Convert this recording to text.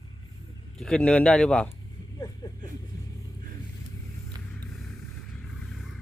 จะขึ้นเนินได้หรือเปล่า?